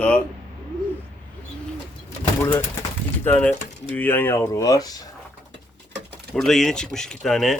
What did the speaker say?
Burada iki tane büyüyen yavru var. Burada yeni çıkmış iki tane.